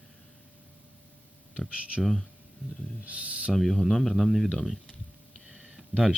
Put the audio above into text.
Так що сам його номер нам невідомий. Далі.